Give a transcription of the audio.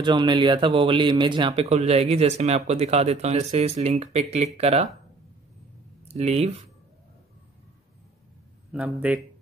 जो हमने लिया था वो वाली इमेज यहाँ पे खुल जाएगी। जैसे मैं आपको दिखा देता हूँ, जैसे इस लिंक पे क्लिक करा, लीव, अब देख।